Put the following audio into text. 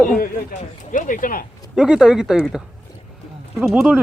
여기도 있잖아. 여기 있다, 여기 있다, 여기 있다. 이거 못 올리.